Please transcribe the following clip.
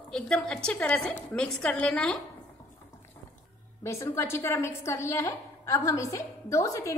एकदम अच्छी तरह से मिक्स कर लेना है। बेसन को अच्छी तरह मिक्स कर लिया है। अब हम इसे 2 से 3